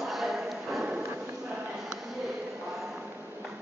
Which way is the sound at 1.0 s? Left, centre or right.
Right.